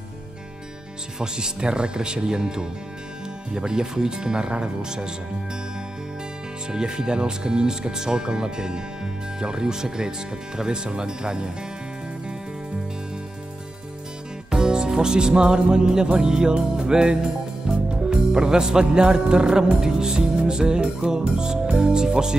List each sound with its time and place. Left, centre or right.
1.2 s speech: right
6.7 s speech: right
14.5 s music: right
16.2 s speech: right
16.5 s music: right
21.7 s speech: right